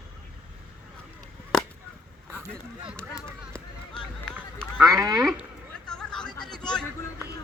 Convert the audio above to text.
आणि.